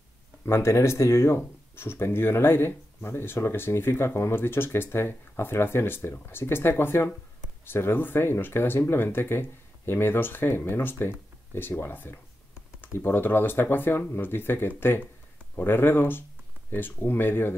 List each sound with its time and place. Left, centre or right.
0.5 s speech: left